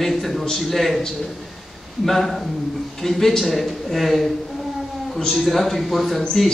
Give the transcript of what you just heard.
Non si legge, ma che invece è considerato importantissimo.